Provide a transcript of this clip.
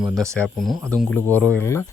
இருந்தால் ஷேர் பண்ணுவோம். அது உங்களுக்கு வரும் இல்லை.